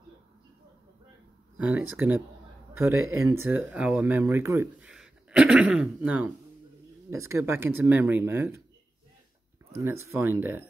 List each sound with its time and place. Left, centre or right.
1.6 s speech: centre
9.8 s speech: centre